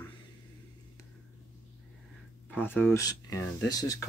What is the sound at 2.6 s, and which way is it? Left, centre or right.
Speech, centre.